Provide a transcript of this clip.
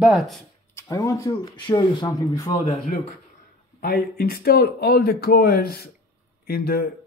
But I want to show you something before that. Look, I install all the coils in the